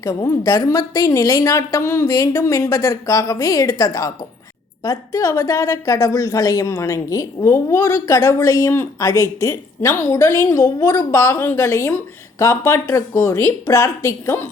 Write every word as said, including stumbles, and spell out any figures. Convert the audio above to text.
தர்மத்தை நிலைநாட்டவும் வேண்டும் என்பதற்காகவே எடுத்ததாகும். பத்து அவதார கடவுள்களையும் வணங்கி ஒவ்வொரு கடவுளையும் அழைத்து நம் உடலின் ஒவ்வொரு பாகங்களையும் காப்பாற்றக் கோரி பிரார்த்திக்கும்.